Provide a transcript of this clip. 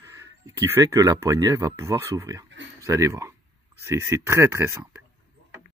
Qui fait que la poignée va pouvoir s'ouvrir. Vous allez voir. C'est très très simple.